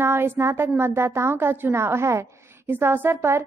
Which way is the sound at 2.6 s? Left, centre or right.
Right.